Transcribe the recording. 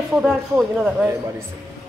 Full bag full, you know that, right? Everybody.